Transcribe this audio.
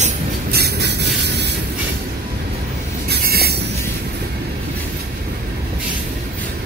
(no speech)